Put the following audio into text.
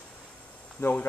No, we